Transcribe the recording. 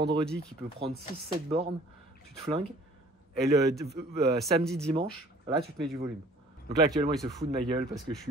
Vendredi qui peut prendre 6-7 bornes, tu te flingues. Et le samedi, dimanche, là, tu te mets du volume. Donc là, actuellement, il se fout de ma gueule parce que je suis